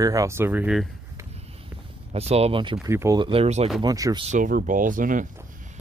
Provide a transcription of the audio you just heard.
Warehouse over here. I saw a bunch of people, there was like a bunch of silver balls in it.